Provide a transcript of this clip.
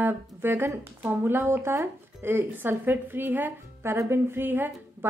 vegan formula होता है, sulphate free है, पैराबेन फ्री है,